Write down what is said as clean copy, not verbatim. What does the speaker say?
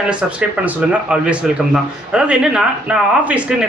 Subscribe பண்ண சொல்லுங்கள், always welcome தான். அதாவது என்னென்னா, நான் ஆஃபீஸ்க்கு